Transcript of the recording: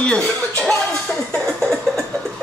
Years.